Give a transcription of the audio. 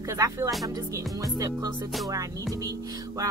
Because I feel like I'm just getting one step closer to where I need to be, where I